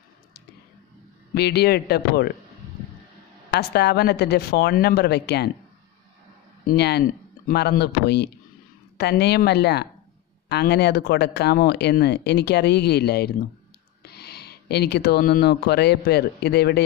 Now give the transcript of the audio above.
Video ഇട്ടപ്പോൾ ആ സ്ഥാപനത്തിന്റെ ഫോൺ നമ്പർ വയ്ക്കാൻ ഞാൻ മറന്നുപോയി. തന്നെയുമല്ല, അങ്ങനെ അത് കൊടുക്കാമോ എന്ന് എനിക്കറിയുകയില്ലായിരുന്നു. എനിക്ക് തോന്നുന്നു കുറേ പേർ ഇതെവിടെ.